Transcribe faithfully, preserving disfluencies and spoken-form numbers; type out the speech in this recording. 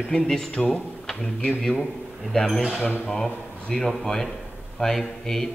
Between these two will give you a dimension of zero point five eight.